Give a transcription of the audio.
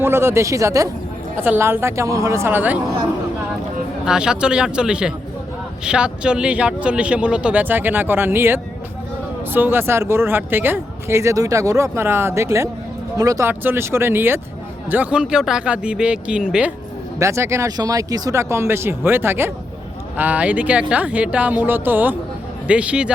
মূলত দেশি জাতের। আচ্ছা, লালটা কেমন হলে ছাড়া যায়? 47 48-এ, 47 48-এ মূলত বেচা কেনা করার নিয়ত চৌগাছার গরুর হাট থেকে। এই যে দুইটা গরু আপনারা দেখলেন, মূলত 48 করে নিয়ত। যখন কেউ টাকা দিবে কিনবে, বেচা কেনার সময় কিছুটা কম বেশি হয়ে থাকে। এদিকে একটা, এটা মূলত দেশি।